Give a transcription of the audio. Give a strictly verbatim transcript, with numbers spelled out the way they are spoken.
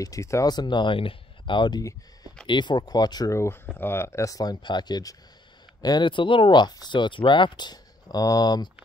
two thousand nine Audi A four Quattro uh, S-Line package, and it's a little rough. So it's wrapped. Um,